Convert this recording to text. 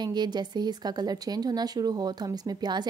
जैसे ही इसका colour change होना शुरू हो तो हम इसमें प्याज।